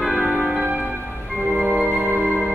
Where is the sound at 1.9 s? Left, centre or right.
Right.